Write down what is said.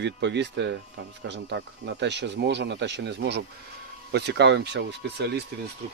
Відповісти, там, скажімо так, на те, що зможу, на те, що не зможу. Поцікавимося у спеціалістів, інструкторів.